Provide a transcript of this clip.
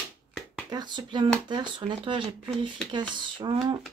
Carte supplémentaire sur nettoyage et purification.